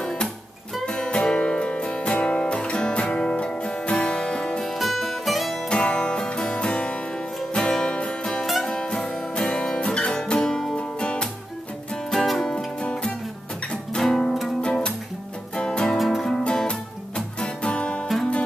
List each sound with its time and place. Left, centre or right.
0.0 s music: centre
2.1 s guitar: left
4.7 s music: centre
5.7 s music: centre
14.6 s music: centre
16.0 s music: centre
16.3 s music: centre